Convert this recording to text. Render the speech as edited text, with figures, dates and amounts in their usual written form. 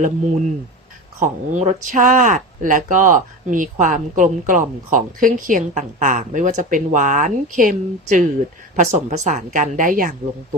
ละมุนของรสชาติ และก็มีความกลมกล่อมของเครื่องเคียงต่างๆ ไม่ว่าจะเป็นหวานเค็มจืด ผสมผสานกันได้อย่างลงตัว